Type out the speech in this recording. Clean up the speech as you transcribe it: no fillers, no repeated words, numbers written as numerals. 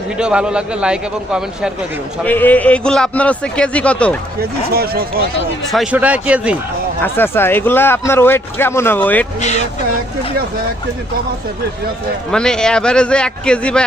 Video ভালো লাগলে like এবং কমেন্ট শেয়ার করে দিবেন সবাই। এইগুলো আপনার হচ্ছে কেজি কত? কেজি 600, 600। 600 টাকা কেজি। আচ্ছা আচ্ছা, এগুলা আপনার ওয়েট কেমন হবে? ওয়েট এক কেজি আছে, এক কেজি কম আছে, বেশি আছে। মানে এভারেজে 1 কেজি বা